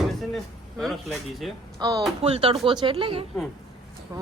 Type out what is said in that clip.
છે ને તરસ લાગી છે. ઓ, ફૂલ તડકો છે એટલે કે. હમ.